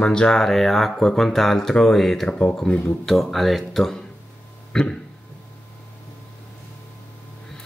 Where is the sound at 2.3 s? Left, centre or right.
Centre.